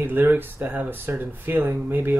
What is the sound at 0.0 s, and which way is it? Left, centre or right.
Speech, right.